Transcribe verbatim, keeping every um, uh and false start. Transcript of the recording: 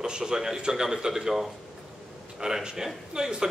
Rozszerzenia i wciągamy wtedy go ręcznie. No i ustawiamy.